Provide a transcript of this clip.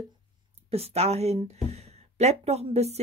Bis dahin bleibt noch ein bisschen.